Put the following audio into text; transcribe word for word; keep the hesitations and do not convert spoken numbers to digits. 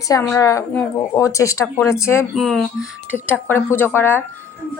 আমরা ও চেষ্টা করেছে ঠিকঠাক করে পুজো করার।